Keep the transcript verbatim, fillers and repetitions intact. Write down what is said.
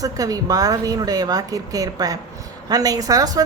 கவி பாரதியினுடைய வாக்கிற்கேற்ப அன்னை சரஸ்வதி.